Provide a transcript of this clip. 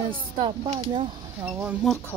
Starbucks nyob hauv muag.